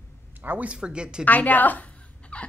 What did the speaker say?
I always forget to do that. I know.